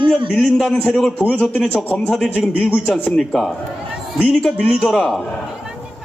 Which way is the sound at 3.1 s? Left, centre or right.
Centre.